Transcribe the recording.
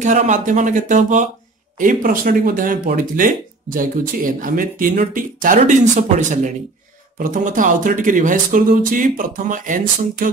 ମାଧ୍ୟମାନ କେତେ ହବ? ଏଇ ପ୍ରଶ୍ନଟି ମଧ୍ୟ ଆମେ ପଢିଥିଲେ, ଯାହାକି ହଉଛି ଏନ୍। ଆମେ ତିନୋଟି ଚାରୋଟି ଜିନିଷ ପଢି ସାରିଲେଣି। ପ୍ରଥମ କଥା ଆଉଥରେ ଟିକେ ରିଭାଇଜ କରିଦଉଛି। ପ୍ରଥମ ଏନ୍ ସଂଖ୍ୟକ।